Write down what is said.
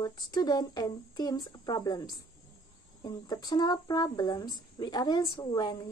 Student and teams problems. Interpersonal problems we arise when